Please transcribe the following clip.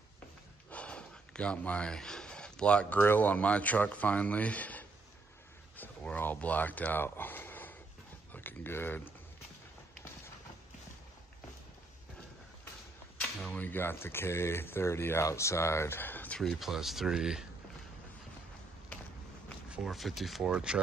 Got my black grill on my truck finally. So we're all blacked out. Looking good. And we got the K30 outside, 3+3, 454 truck.